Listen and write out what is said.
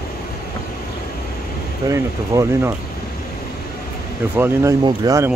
Pera aí, eu vou ali na imobiliária.